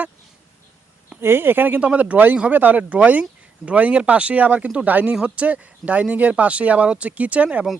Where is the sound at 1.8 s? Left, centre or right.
Right.